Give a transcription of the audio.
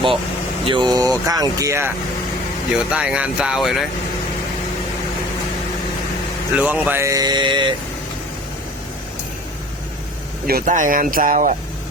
เบาะอยู่ข้างเกียร์ อยู่ใต้งานซาวเห็นไหม ล้วงไป อยู่ใต้งานซาวอ่ะ